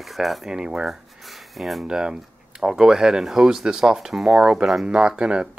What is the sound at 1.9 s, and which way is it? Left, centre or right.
Speech, right.